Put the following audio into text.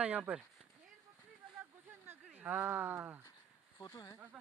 यहाँ पर। हाँ। फोटो है।